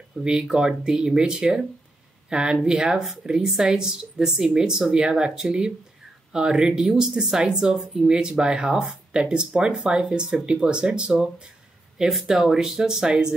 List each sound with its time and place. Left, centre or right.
0.2 s speech: centre
12.1 s speech: centre